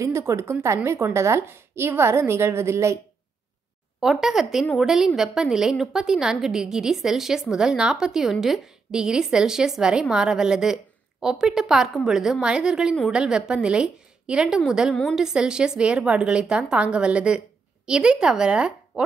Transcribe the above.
எரிந்து கொடுக்கும் தன்மை கொண்டதால் இவ்வாறு நிகழ்வதில்லை. ஒட்டகத்தின் உடலின் வெப்பநிலை 34 டிகிரி செல்சியஸ் முதல் 41 டிகிரி செல்சியஸ் வரை மாறவல்லது. ஒப்பிட்டு பார்க்கும் பொழுது மனிதர்களின் உடல் வெப்பநிலை 2 முதல் 3 செல்சியஸ் வேறுபாடுகளைத்தான் தாங்கவல்லது. இதை தவிர.